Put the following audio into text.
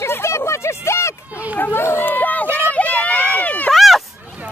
Your stick, watch your stick! Go, get it! Puff!